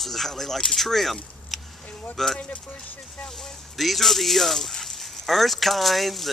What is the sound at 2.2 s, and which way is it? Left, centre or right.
Speech, centre.